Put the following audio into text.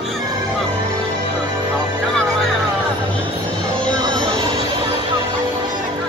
好，讲好了吗？讲好了。